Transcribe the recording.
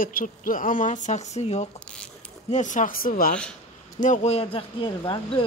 Tuttu ama saksı yok. Ne saksı var, ne koyacak yer var. Böyle.